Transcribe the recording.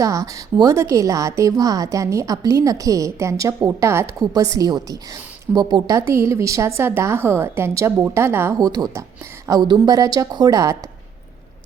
वध केला तेव्हा त्यांनी आपली नखे त्यांच्या पोटात खुपसली होती व पोटातील विषाचा दाह त्यांच्या बोटाला होत होता. औदुंबराच्या खोडात.